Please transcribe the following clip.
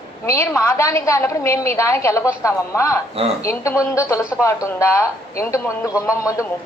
మీరు మా దానికి రానప్పుడు మేము మీ దానికి ఎలాగొస్తామమ్మా? ఇంటి ముందు తులసిపాటు ఉందా? ఇంటి ముందు గుమ్మం ముందు ముగ్గు.